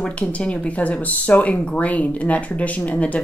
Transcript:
Would continue because it was so ingrained in that tradition and the